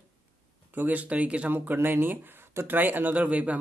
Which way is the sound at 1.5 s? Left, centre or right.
Right.